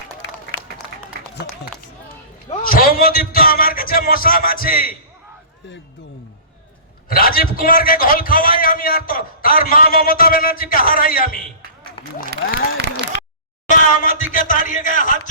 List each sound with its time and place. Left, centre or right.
0.9 s applause: right
2.5 s a man's voice: left
7.1 s a man's voice: left
12.3 s a sound: right
13.1 s a sound: left
13.7 s a man's voice: left